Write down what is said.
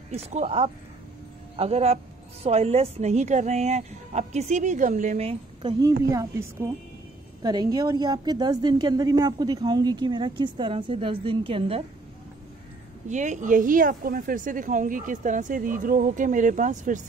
इसको आप, अगर आप सॉइललेस नहीं कर रहे हैं, आप किसी भी गमले में कहीं भी आप इसको करेंगे और ये आपके 10 दिन के अंदर ही मैं आपको दिखाऊंगी कि मेरा किस तरह से 10 दिन के अंदर ये, यही आपको मैं फिर से दिखाऊंगी किस तरह से रीग्रो होके मेरे पास फिर से।